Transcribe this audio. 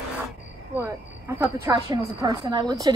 What? I thought the trash can was a person. I legit.